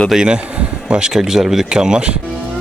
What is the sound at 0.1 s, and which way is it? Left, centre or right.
Speech, centre.